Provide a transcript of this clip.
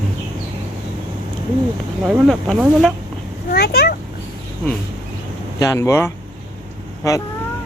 อู้ปลาลอยมาแล้วปลาลอยมาแล้ว หัวเจ้า ย่านบ่ พอ